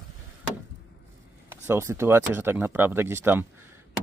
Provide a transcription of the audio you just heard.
Są sytuacje, że tak naprawdę gdzieś tam.